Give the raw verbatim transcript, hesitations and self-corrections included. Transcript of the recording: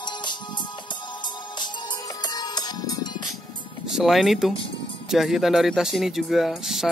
Selain itu, jahitan dari tas ini juga